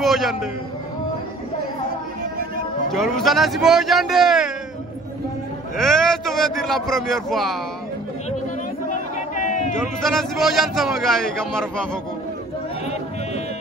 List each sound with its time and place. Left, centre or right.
0.0 s a man's voice: centre
2.9 s a man's voice: centre
5.8 s a man's voice: centre
8.9 s a sound: left
10.0 s a man's voice: centre